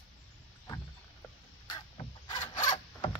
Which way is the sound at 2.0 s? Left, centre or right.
Centre.